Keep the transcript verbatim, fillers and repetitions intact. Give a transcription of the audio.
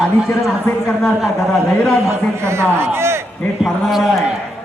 कालीचरण हासिल करणार का गदा जयराज हासिल करणार, हे ठरणार आहे.